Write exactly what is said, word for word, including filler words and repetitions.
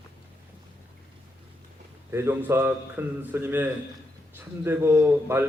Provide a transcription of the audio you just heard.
대종사 큰 스님의 참되고 말.